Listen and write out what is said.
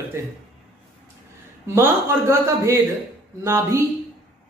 करते हैं। म और ग का भेद नाभि।